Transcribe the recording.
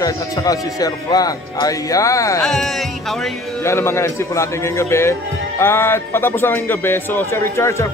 At saka si Sir Frank. Ayan. Hi! How are you? Yan ang mga MC po natin ngayong gabi. At patapos na ngayong gabi. So, Sir Richard, Sir